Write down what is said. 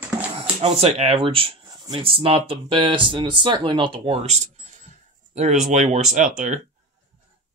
I would say average. I mean, it's not the best, and it's certainly not the worst. There is way worse out there.